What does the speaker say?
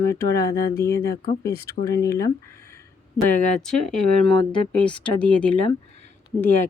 Tomato আর আদা দিয়ে দেখো পেস্ট করে নিলাম, হয়ে গেছে। এবার মধ্যে পেস্টটা দিয়ে দিলাম, দিয়ে।